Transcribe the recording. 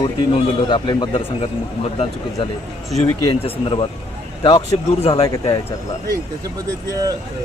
वरती नोंदवलं होतं, आपल्या मतदारसंघात मतदान चुकीत झाले सुजय विखे यांच्या संदर्भात, त्या आक्षेप दूर झालाय का त्या ह्याच्यातला? नाही, त्याच्यामध्ये ते.